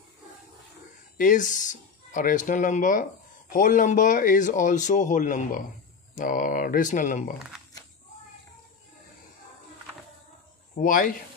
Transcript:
is a rational number. Whole number is also whole number or rational number. Why?